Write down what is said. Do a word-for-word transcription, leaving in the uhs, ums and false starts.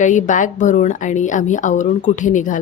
Bag भरून आणि आम्ही आवरून कुठे निघालो.